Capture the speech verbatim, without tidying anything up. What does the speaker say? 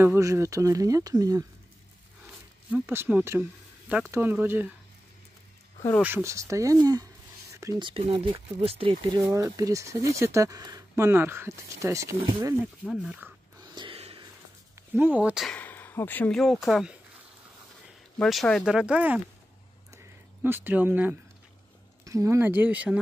Выживет он или нет у меня. Ну, посмотрим. Так-то он вроде в хорошем состоянии. В принципе, надо их побыстрее пересадить. Это монарх. Это китайский можжевельник монарх. Ну вот. В общем, елка большая и дорогая, но стрёмная. Но, надеюсь, она